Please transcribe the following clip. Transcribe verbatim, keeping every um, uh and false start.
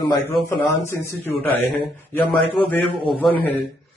Micro finance institute आए हैं या माइक्रोवेव ओवन है।